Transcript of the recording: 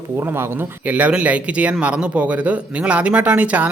പൂർണ്ണമാകുന്നു. എല്ലാവരും ലൈക്ക് ചെയ്യാൻ മറന്നു പോകരുത്. നിങ്ങൾ ആദ്യമായിട്ടാണ് ഈ ചാനൽ